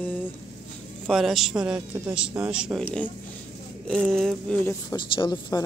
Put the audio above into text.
Faraş var arkadaşlar. Şöyle böyle fırçalı faraş.